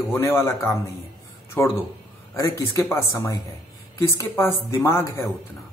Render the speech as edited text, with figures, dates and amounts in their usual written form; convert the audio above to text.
होने वाला काम नहीं है, छोड़ दो। अरे किसके पास समय है, किसके पास दिमाग है उतना?